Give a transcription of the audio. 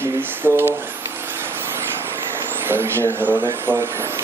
Místo, takže Radek pak.